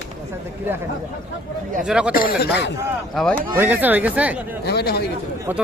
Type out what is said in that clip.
এ জোড়া কত বললেন ভাই? হ্যাঁ ভাই। হয়ে গেছে, হয়ে গেছে। হ্যাঁ, এটা হয়ে গেছে। কত?